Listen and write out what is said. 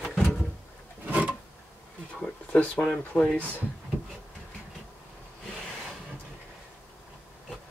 Put this one in place.